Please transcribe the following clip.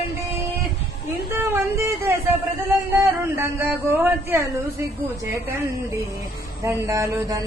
ఇంతమంది దేశ ప్రజలందరుండంగా గోహత్యలు సిగ్గు చేటండి. దండాలు.